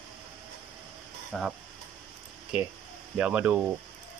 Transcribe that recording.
นะครับ โอเค เดี๋ยวมาดู